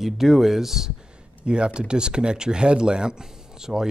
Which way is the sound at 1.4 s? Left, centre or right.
Centre.